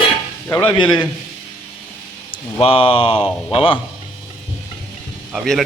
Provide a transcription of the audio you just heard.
എവിടെ അവിയല്? വാ വാ വാ, അവിയൽ.